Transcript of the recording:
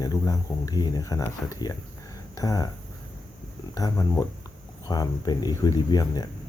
รูปร่างคงที่ในขนาดเสถียร ถ้ามันหมดความเป็น equilibrium เนี่ย